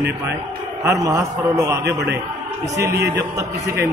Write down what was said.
पाएँ, हर महाज पर वो लोग आगे बढ़ें। इसीलिए जब तक किसी का।